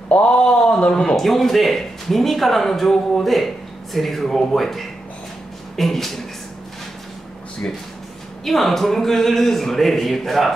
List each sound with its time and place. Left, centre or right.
0.1 s speech: left
1.2 s speech: centre
8.5 s speech: centre